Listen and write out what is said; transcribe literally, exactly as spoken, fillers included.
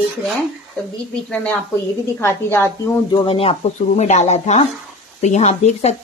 देख रहे हैं तो बीच बीच में मैं आपको ये भी दिखाती जाती हूँ जो मैंने आपको शुरू में डाला था। तो यहाँ आप देख सकते।